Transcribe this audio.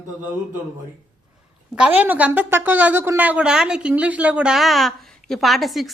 చదువుతాడు మరి. అదే నువ్వు అంత తక్కువ చదువుకున్నా కూడా నీకు ఇంగ్లీష్లో కూడా ఈ 46.